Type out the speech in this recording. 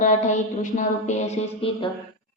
ठाई तृष्णारूपे असे स्थित.